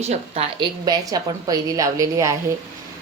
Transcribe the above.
शकता, एक बॅच आपण पहिली लावलेली आहे.